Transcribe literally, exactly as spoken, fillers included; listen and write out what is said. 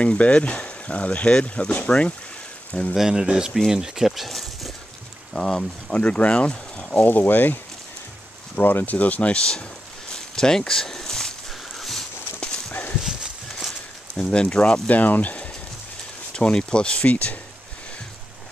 Bed, uh, the head of the spring, and then it is being kept um, underground all the way, brought into those nice tanks, and then dropped down twenty plus feet.